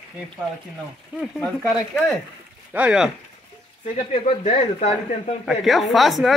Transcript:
Quem fala que não. Mas o cara aqui é. Aí, ó. Você já pegou 10, eu tava ali tentando pegar. Aqui é fácil, né?